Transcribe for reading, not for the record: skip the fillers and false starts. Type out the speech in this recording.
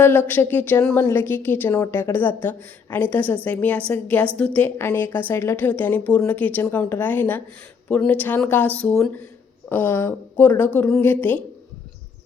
लक्ष किचन म्हणलं की किचन ओट्याकडे जातं आणि तसंच आहे, मी असं गॅस धुते आणि एका साईडला ठेवते आणि पूर्ण किचन काउंटर आहे ना पूर्ण छान घासून कोरडं करून घेते.